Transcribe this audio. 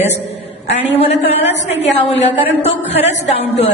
आणि मला कळालंच नाही की हा मुलगा, कारण तो खरंच डाऊन टू.